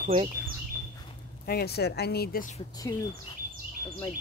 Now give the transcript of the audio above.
Quick. Like I said, I need this for two of my